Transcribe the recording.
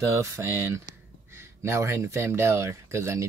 Stuff, and now we're heading to Family Dollar because I need.